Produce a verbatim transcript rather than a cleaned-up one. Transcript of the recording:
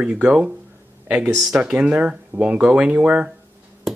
You go, egg is stuck in there, won't go anywhere.